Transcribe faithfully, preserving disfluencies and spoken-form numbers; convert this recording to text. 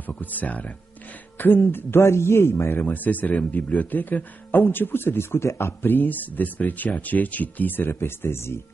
Făcut seară. Când doar ei mai rămăseseră în bibliotecă, au început să discute aprins despre ceea ce citiseră peste zi.